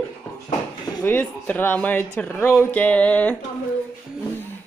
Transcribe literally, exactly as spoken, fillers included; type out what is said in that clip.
Быстро мыть руки. Помыл.